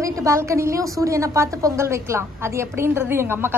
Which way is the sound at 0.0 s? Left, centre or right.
Centre.